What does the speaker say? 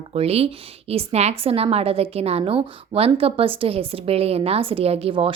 ಮಾಡ್ಕೊಳ್ಳಿ. ಈ ಸ್ನ್ಯಾಕ್ಸನ್ನು ಮಾಡೋದಕ್ಕೆ ನಾನು 1 ಕಪ್ಪಷ್ಟು ಹೆಸರುಬೇಳೆಯನ್ನು ಸರಿಯಾಗಿ ವಾಶ್.